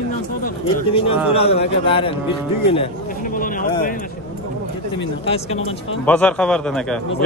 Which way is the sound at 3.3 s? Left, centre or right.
Left.